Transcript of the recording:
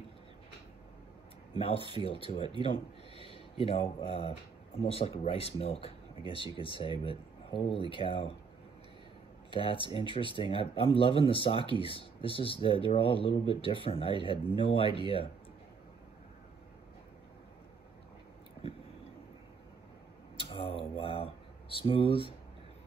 Mouthfeel to it. You don't, you know, almost like rice milk, I guess you could say, but holy cow. That's interesting. I'm loving the sakes. They're all a little bit different. I had no idea. Oh, wow. Smooth.